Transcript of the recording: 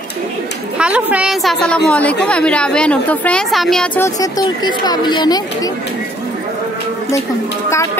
Hello friends, আসসালামু আলাইকুম, আমি রাবেয়া নূর। তো ফ্রেন্ডস, আমি আছি হচ্ছে তুর্কিশ প্যাভিলিয়নে। দেখুন কার্পেট।